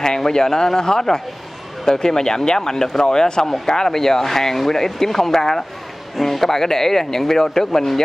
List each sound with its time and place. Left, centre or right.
0.0 s a man's voice: left